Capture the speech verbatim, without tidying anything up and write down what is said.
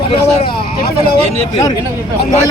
ఏం చెప్పారు?